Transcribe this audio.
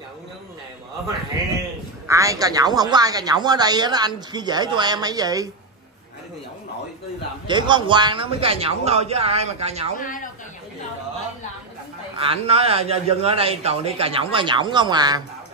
Ai cà nhõng? Không có ai cà nhõng ở đây hết á, anh khi dễ cho em hay gì? Chỉ có ông Quang nó mới cà nhõng thôi chứ ai mà cà nhõng. Ảnh nói là dân ở đây toàn đi cà nhõng không à.